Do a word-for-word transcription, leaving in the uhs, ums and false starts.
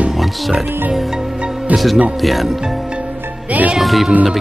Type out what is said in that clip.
Once said, "This is not the end. It is not even the